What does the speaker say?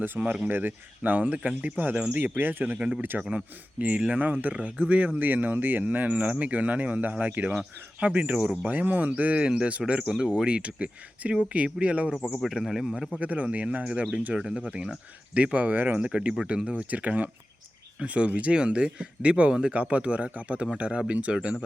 சும்மா இருக்க முடியாது. நான் வந்து கண்டிப்பாக அதை வந்து எப்படியாச்சும் வந்து கண்டுபிடிச்சாக்கணும். இல்லைனா வந்து ரகுவே வந்து என்னை வந்து என்ன நிலைமைக்கு வேணாலே வந்து ஆளாக்கிடுவான் அப்படின்ற ஒரு பயமும் வந்து இந்த சுடருக்கு வந்து ஓடிட்டுருக்கு. சரி ஓகே, இப்படியெல்லாம் ஒரு பக்கம் போயிட்டு இருந்தாலே மறுபக்கத்தில் வந்து என்ன ஆகுது அப்படின்னு சொல்லிட்டு வந்து பார்த்தீங்கன்னா, தீபாவை வேறு வந்து கட்டிப்பட்டு வந்து வச்சுருக்காங்க. ஸோ விஜய் வந்து தீபாவை வந்து காப்பாற்றுவாரா காப்பாற்ற மாட்டாரா அப்படின்னு சொல்லிட்டு வந்து.